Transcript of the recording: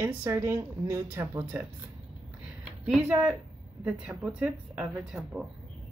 Inserting new temple tips. These are the temple tips of a temple.